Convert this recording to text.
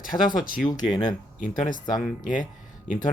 찾아서 지우기에는 인터넷상의